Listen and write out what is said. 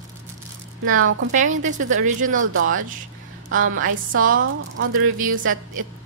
Now, comparing this with the original Dodge, I saw on the reviews that it